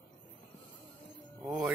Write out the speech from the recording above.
Oh.